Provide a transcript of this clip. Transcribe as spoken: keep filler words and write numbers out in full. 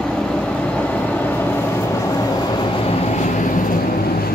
(no speech)